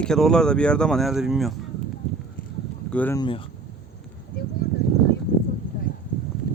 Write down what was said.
Heykel oralarda bir yerde ama nerede bilmiyorum. Görünmüyor.